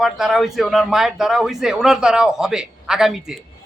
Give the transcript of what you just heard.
দ্বারা হয়েছে, ওনার মায়ের দ্বারা হয়েছে, ওনার দ্বারাও হবে আগামীতে।